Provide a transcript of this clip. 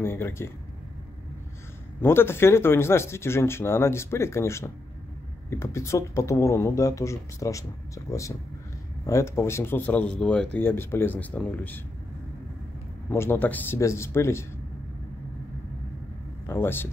Игроки. Ну вот эта фиолетовая, не знаю, смотрите, женщина, она диспелит, конечно. И по 500 потом урон. Ну да, тоже страшно, согласен. А это по 800 сразу сдувает, и я бесполезный становлюсь. Можно вот так себя сдиспелить. Аласи.